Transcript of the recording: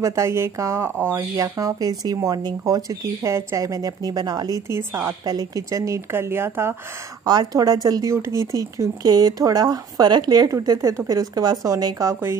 बताइएगा। और यहाँ पे जी मॉर्निंग हो चुकी है, चाय मैंने अपनी बना ली थी, साथ पहले किचन नीट कर लिया था। आज थोड़ा जल्दी उठ गई थी क्योंकि थोड़ा फ़र्क लेट उठे थे तो फिर उसके बाद सोने का कोई।